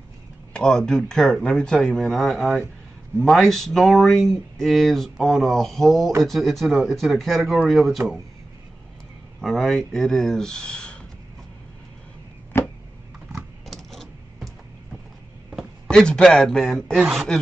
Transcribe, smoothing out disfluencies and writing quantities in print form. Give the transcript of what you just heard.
Oh, dude, Kurt, let me tell you, man, my snoring is on a whole. It's in a category of its own. All right, it is. It's bad, man. It's